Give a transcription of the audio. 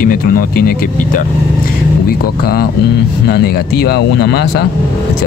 No tiene que pitar. Ubico acá una negativa o una masa. Se